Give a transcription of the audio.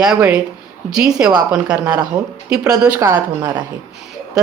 या वेळेत जी सेवा आपण करणार आहोत ती प्रदोष काळात होणार आहे.